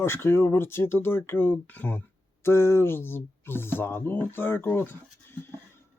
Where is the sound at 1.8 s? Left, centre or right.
Left.